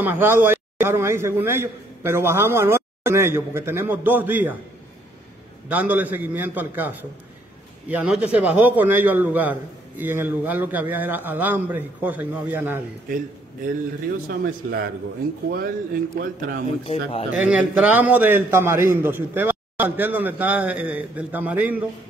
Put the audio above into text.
Amarrado ahí, dejaron ahí según ellos, pero bajamos anoche con ellos, porque tenemos 2 días dándole seguimiento al caso. Y anoche se bajó con ellos al lugar, y en el lugar lo que había era alambres y cosas, y no había nadie. El río Ozama es largo. ¿En cuál tramo exactamente? En el tramo del Tamarindo. Si usted va al cuartel donde está del Tamarindo,